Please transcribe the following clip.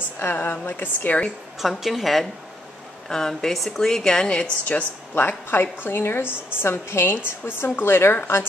Like a scary pumpkin head. Basically, again, it's just black pipe cleaners, some paint with some glitter on